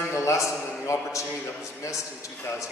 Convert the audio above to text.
The lesson and the opportunity that was missed in 2000.